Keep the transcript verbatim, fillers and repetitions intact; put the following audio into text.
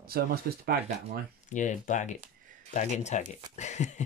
So am I supposed to bag that, am I? Yeah, bag it. Bag it and tag it.